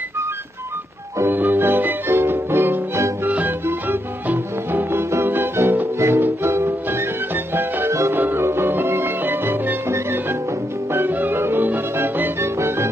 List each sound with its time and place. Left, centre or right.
1.3 s music: right
3.3 s music: right
8.1 s music: right